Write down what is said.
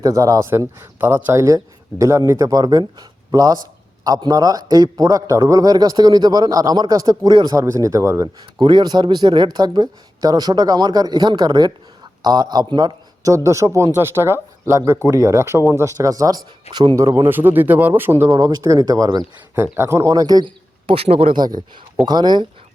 যারা আছেন তারা চাইলে ডিলার নিতে পারবেন। প্লাস আপনারা এই প্রোডাক্টটা রুবেল ভাইয়ের কাছ থেকেও নিতে পারেন, আর আমার কাছ থেকে কুরিয়ার সার্ভিসে নিতে পারবেন। কুরিয়ার সার্ভিসের রেট থাকবে 1300 টাকা আমার এখানকার রেট, আর আপনার 1450 টাকা লাগবে কুরিয়ার, 150 টাকা চার্জ। সুন্দরবনে শুধু দিতে পারবো, সুন্দরবন অফিস থেকে নিতে পারবেন। হ্যাঁ, এখন অনেকেই প্রশ্ন করে থাকে ওখানে।